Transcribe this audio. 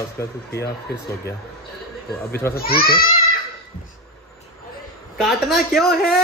उसके बाद फिर पिया, फिर सो गया। तो अभी थोड़ा सा ठीक है। काटना क्यों है?